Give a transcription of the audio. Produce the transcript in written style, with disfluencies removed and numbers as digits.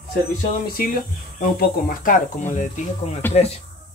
Servicio a domicilio es un poco más caro, como les dije con el precio.